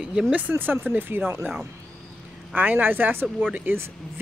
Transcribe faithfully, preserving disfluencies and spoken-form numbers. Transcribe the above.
You're missing something if you don't know. Ionized acid water is